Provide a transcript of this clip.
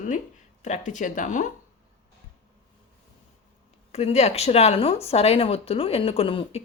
Practice చేద్దాము. క్రింది అక్షరాలను సరైన ఒత్తులు ఎన్నుకొనుము.